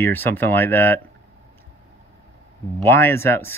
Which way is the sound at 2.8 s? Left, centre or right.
Centre.